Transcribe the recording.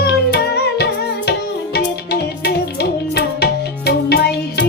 না, না, না, যেতে দেব না তোমায়।